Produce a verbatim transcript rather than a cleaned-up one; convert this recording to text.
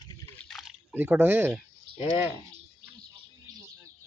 এই কটা হয়ে? হ্যাঁ।